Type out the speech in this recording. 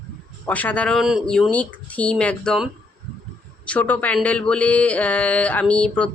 অসাধারণ unique theme একদম। ছোট প্যান্ডেল বলে আমি।